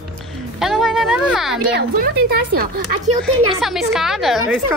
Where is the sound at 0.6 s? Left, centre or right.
Centre.